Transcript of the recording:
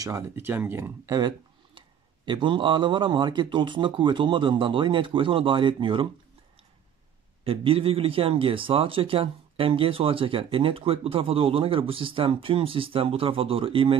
Hali 2 mg'nin. Evet. Bunun ağırlığı var ama hareket doğrultusunda kuvvet olmadığından dolayı net kuvveti ona dahil etmiyorum. 1,2 mg sağa çeken, mg sola çeken. Net kuvvet bu tarafa doğru olduğuna göre bu sistem, tüm sistem bu tarafa doğru ivme.